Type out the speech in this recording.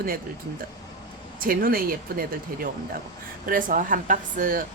애들 둔다. 제 눈에 예쁜 애들 데려온다고. 그래서 한 박스.